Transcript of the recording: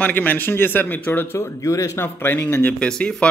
మనకి మెన్షన్ చేశారు, మీరు చూడొచ్చు, duration of training అని చెప్పేసి. ఫర్